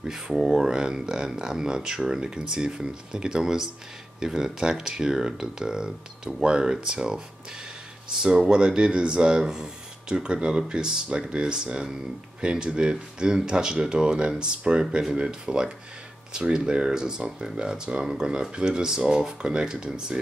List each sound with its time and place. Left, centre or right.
0.0 s speech: centre
8.2 s speech: centre